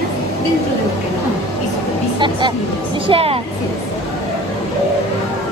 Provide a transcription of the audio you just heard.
Dentro del camión y supervisen a sus niños. Siya. Gracias.